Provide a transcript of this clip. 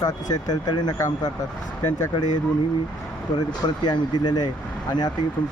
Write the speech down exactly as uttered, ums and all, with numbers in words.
अतिशय तळतळीनं काम करतात. त्यांच्याकडे हे दोन्ही मी परत प्रती आम्ही दिलेले आहे आणि आता इथून.